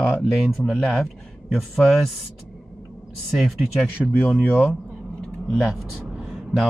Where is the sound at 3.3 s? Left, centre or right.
Centre.